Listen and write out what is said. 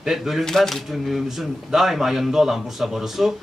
Ve bölünmez bütünlüğümüzün daima yanında olan Bursa Barosu.